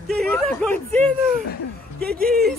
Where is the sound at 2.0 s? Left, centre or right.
Right.